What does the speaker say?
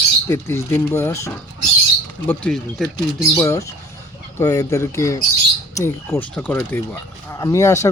33 দিন বয়স, 32 দিন, 33 দিন বয়স। তো এদেরকে এই কোর্সটা করাইতে হইব। আমি আশা।